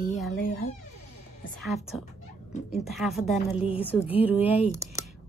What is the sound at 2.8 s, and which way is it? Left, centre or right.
Speech, centre.